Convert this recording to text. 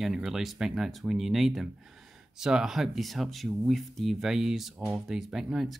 You only release banknotes when you need them. So I hope this helps you with the values of these banknotes.